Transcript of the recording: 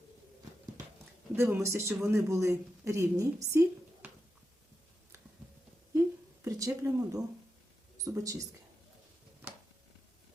Дивимося, щоб вони були рівні всі. І причеплюємо до зубочистки.